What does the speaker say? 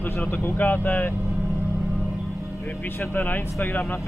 To, že na to koukáte. Vy píšete na Instagram, na